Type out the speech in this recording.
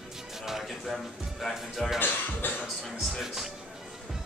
And get them back in the dugout, let them swing the sticks.